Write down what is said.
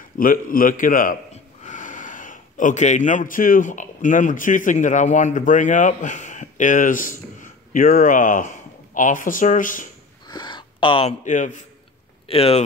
Look it up. Okay, number two thing that I wanted to bring up is your officers. If